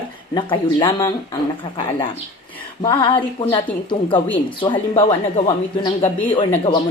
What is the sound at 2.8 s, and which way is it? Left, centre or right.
Speech, centre.